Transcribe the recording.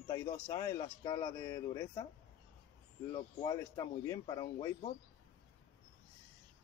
92A en la escala de dureza, lo cual está muy bien para un wakeboard.